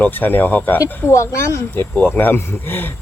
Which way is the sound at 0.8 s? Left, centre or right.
Left.